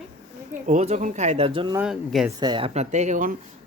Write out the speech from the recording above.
ও যখন কায়দার জন্য গেছে, আপনার থেকে এখন।